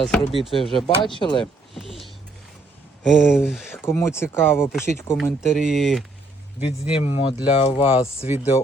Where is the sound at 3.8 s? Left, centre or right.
Centre.